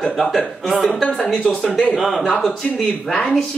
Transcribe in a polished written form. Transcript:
Doctor, ఈ symptoms అన్ని చూస్తుంటే నాకు వచ్చింది వానిషింగ్.